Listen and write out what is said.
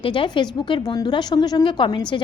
যায়। ফেসবুকের বন্ধুরা সঙ্গে সঙ্গে কমেন্টসে।